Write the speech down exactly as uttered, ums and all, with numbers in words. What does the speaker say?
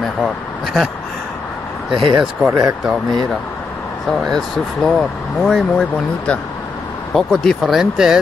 Mejor. Sí, es correcto, mira. So, es su flor, muy, muy bonita. Poco diferente.